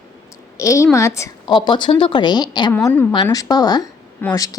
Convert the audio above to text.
এই মাছ অপছন্দ করে এমন মানুষ পাওয়া মুশকিল।